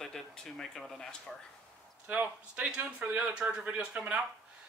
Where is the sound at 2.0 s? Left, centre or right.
Right.